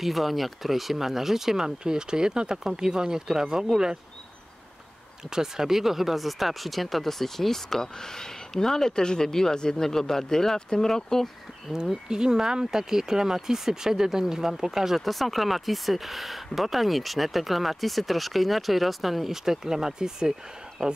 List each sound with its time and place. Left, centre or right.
0.0 s speech: centre
1.9 s speech: right
5.3 s speech: centre
12.1 s speech: right
15.0 s speech: centre